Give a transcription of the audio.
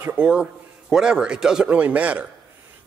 Or whatever. It doesn't really matter.